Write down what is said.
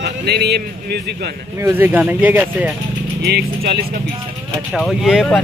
नहीं नहीं, ये म्यूजिक गन है। म्यूजिक गन है। ये कैसे है? ये 140 का पीस है। अच्छा, और ये?